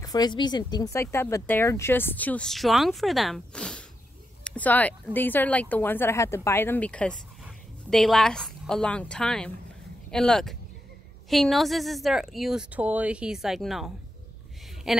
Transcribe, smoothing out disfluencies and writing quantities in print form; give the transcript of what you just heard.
Frisbees and things like that, but they're just too strong for them. So these are like the ones that I had to buy them because they last a long time. And look, he knows this is their used toy. He's like, no. And